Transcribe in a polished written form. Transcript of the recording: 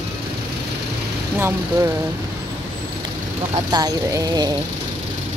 Number. Baka tayo eh.